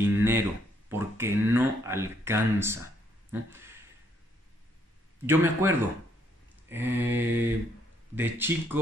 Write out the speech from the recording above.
Dinero, porque no alcanza, ¿no? Yo me acuerdo, de chico.